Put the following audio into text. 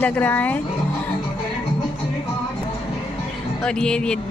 लग रहा है। और ये।